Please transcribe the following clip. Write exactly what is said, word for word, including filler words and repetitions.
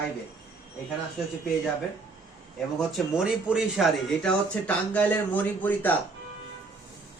এখানে আসলে হচ্ছে পেয়ে যাবেন। এবং হচ্ছে মণিপুরি শাড়ি, যেটা হচ্ছে টাঙ্গাইলের মণিপুরি তাঁত।